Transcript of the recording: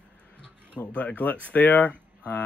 A little bit of glitz there.